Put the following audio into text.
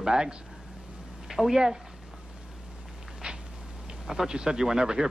Bags? Oh, yes. I thought you said you were never here.